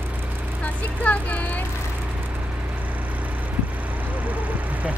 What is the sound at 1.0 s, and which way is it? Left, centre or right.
Speech, left.